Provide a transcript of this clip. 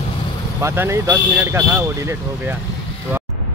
पता नहीं 10 मिनट का था, वो डिलीट हो गया। तो।